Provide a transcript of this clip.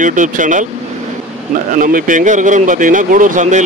YouTube channel. நம்ம இப்போ எங்கே இருக்கிறோன்னு பார்த்தீங்கன்னா கூடூர் சந்தையில்.